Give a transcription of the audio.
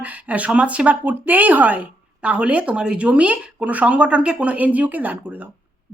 সমাজসেবা করতেই হয়, তাহলে তোমার ওই জমি কোনো সংগঠনকে, কোনো এনজিওকে দান করে দাও।